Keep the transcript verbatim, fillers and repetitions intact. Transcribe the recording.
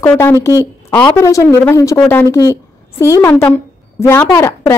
కోటానికి, operation నిర్వహించుకోవటానికి, సీమంతం, వ్యాపార.